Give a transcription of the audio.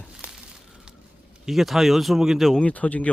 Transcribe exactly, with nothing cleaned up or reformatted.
이게 다 연수목인데 옹이 터진 게.